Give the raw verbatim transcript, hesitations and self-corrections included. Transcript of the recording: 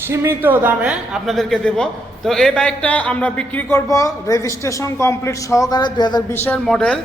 সীমিত দামে আপনাদেরকে দেব। তো এই বাইকটা আমরা বিক্রি করব রেজিস্ট্রেশন কমপ্লিট সহকারে, দুই হাজার বিশের মডেল।